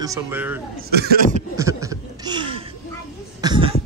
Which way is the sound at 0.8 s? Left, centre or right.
Right.